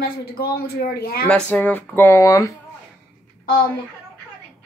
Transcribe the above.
Messing with the golem, which we already have. Messing with Golem.